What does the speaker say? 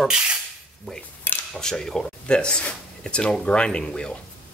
Or, wait, I'll show you, hold on. This, it's an old grinding wheel.